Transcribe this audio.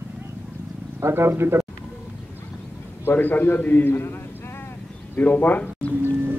Agar barisannya dirubah.